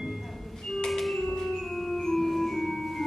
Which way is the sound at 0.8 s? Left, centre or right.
Centre.